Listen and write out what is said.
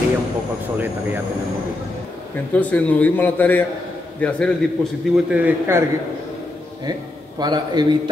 Un poco obsoleta que ya tenemos aquí. Entonces nos dimos la tarea de hacer el dispositivo este de descargue, para evitar.